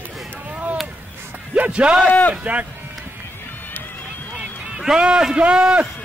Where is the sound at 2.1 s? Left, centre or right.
Left.